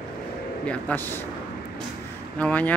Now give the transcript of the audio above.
Di atas namanya.